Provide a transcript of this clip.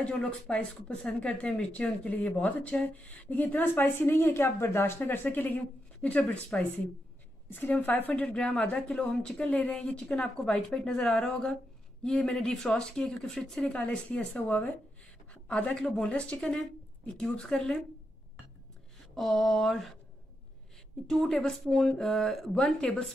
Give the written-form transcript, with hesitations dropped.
जो लोग स्पाइस को पसंद करते हैं, मिर्चें, उनके लिए ये बहुत अच्छा है, लेकिन इतना स्पाइसी नहीं है कि आप बर्दाश्त ना कर सकें, लेकिन little bit spicy. इसके लिए हम 500 ग्राम, आधा किलो हम चिकन ले रहे हैं। ये चिकन आपको वाइट वाइट नज़र आ रहा होगा, ये मैंने डिफ्रॉस्ट किया क्योंकि फ्रिज से निकाला इसलिए ऐसा हुआ हुआ है। आधा kilo boneless chicken है, ये क्यूब्स कर लें। और 2 tablespoon, 1 table.